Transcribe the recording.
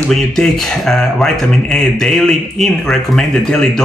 When you take vitamin A daily in recommended daily